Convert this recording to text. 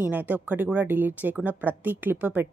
నేనైతే ఒక్కటి కూడా డిలీట్ చేయకుండా ప్రతి క్లిప్.